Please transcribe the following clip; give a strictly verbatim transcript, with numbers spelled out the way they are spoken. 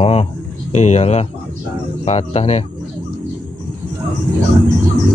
Oh, iyalah. Patah nih.